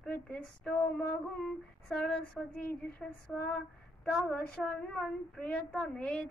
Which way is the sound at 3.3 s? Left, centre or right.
Left.